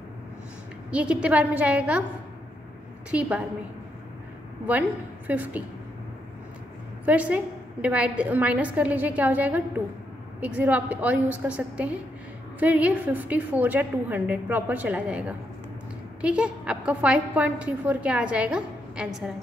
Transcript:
ये कितने बार में जाएगा, 3 बार में, 150। फिर से डिवाइड माइनस कर लीजिए, क्या हो जाएगा 2, एक ज़ीरो आप और यूज़ कर सकते हैं। फिर ये 54 या 200 प्रॉपर चला जाएगा। ठीक है, आपका 5.34 क्या आ जाएगा, आंसर आ जाएगा।